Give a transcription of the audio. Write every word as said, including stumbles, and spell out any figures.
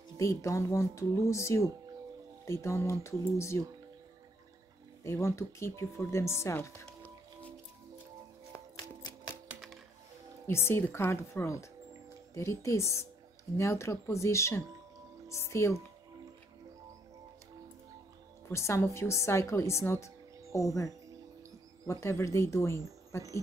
They don't want to lose you. They don't want to lose you. They want to keep you for themselves. You see the card of World. There it is, in neutral position. Still, for some of you, cycle is not over, whatever they're doing, but it